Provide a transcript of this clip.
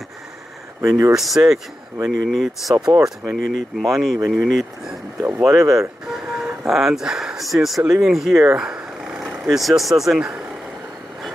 When you're sick, when you need support, when you need money, when you need whatever. And since living here, it just doesn't.